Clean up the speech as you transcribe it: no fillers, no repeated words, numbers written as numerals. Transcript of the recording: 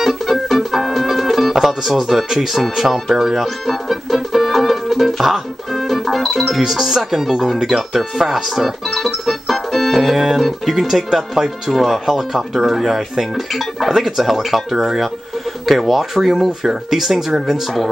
I thought this was the Chasing Chomp area. Ah! Use a second balloon to get up there faster. And you can take that pipe to a helicopter area, I think. I think it's a helicopter area. Okay, watch where you move here. These things are invincible.